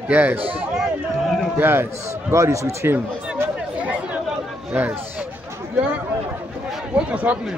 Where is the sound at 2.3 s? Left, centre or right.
Right.